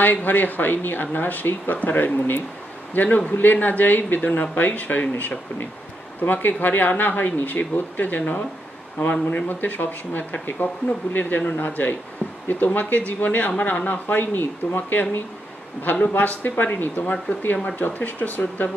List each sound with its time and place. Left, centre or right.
0.0 s a woman's voice: left
6.2 s a woman's voice: left